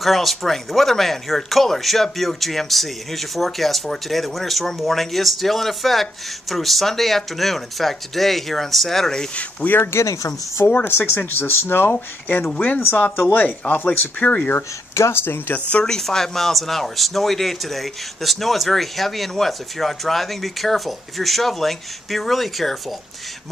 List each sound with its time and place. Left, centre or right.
0.0 s speech: centre
9.3 s speech: left
9.9 s speech: left
10.9 s speech: left
15.0 s speech: left
15.2 s speech: left
15.8 s speech: centre